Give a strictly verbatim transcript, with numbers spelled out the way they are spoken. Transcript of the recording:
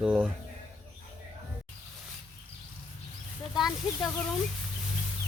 তো তো ধান সিদ্ধ করুন।